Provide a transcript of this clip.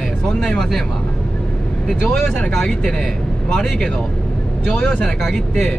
そんないませんわ。で、乗用車に限ってね、悪いけど、乗用車に限って。